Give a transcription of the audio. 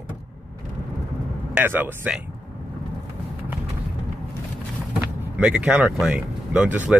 As I was saying, make a counterclaim. Don't just let